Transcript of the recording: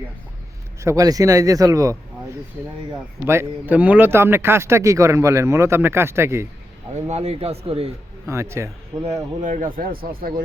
সব খালি সিনারি দিয়ে চলবো। সিনারি গাছ। ভাই, তো মূলত আপনি কাজটা কি করেন বলেন, মূলত আপনি কাজটা কি? আমি মালির কাজ করি। আচ্ছা। ফুলের গাছের চর্চা করি।